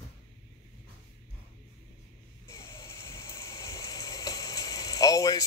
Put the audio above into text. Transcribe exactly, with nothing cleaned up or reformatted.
Always.